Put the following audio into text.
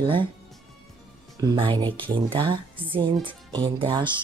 Meine Kinder sind in der